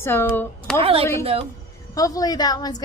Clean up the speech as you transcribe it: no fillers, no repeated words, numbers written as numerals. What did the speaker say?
So I like them though. Hopefully that one's